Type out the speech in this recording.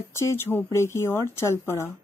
कच्चे झोंपड़े की ओर चल पड़ा।